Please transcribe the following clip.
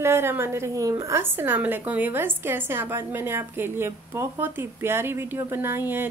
बिस्मिल्लाहिर्रहमानिर्रहीम। अस्सलाम वालेकुम व्यूअर्स, कैसे हैं आप? आज मैंने आपके लिए बहुत ही प्यारी वीडियो बनाई है।